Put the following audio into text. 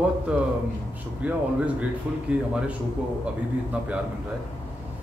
बहुत शुक्रिया, always grateful कि हमारे शो को अभी भी इतना प्यार मिल रहा है।